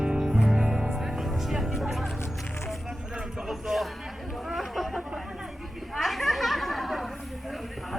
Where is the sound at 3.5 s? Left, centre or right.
Centre.